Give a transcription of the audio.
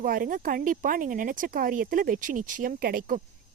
வாருங்க. கண்டிப்பாக நீங்கள் நினச்ச காரியத்தில் வெற்றி நிச்சயம் கிடைக்கும்.